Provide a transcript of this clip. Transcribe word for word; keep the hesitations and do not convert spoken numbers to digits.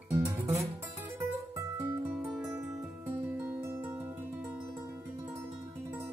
(no speech)